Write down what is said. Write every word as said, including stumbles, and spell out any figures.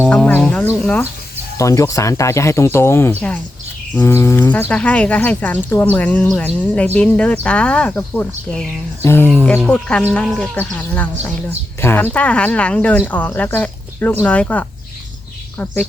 เอาใหม่เนาะลูกเนาะ ตอนยกสารตาจะให้ตรง ใช่ ๆ อืม ถ้าจะให้ก็ให้สามตัวเหมือนเหมือนในบินเดอร์ตาก็พูดแก เออ แกพูดคำนั้นแกก็หันหลังไปเลย ครับ ทำท่าหันหลังเดินออกแล้วก็ลูกน้อยก็ ก็ไป